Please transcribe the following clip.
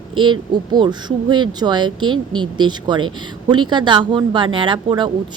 এর উপর শুভের জয়কে নির্দেশ করে। হোলিকা দাহন বা ন্যাড়াপোড়া।